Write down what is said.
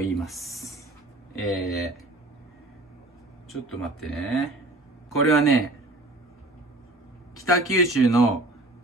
言います。ちょっと待ってね。これはね、北九州の